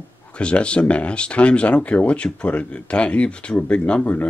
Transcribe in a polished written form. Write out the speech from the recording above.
because that's the mass, times, I don't care what you put it, he threw a big number in there.